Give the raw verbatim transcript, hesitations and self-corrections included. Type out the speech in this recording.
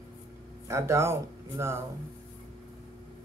I don't, you know.